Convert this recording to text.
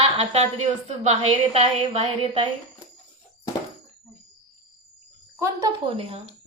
आता आता ती वस्तू बाहेर येत आहे, बाहेर येत आहे. कोणता फोन आहे हा?